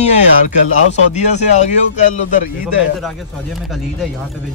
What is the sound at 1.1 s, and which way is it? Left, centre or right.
Speech, left.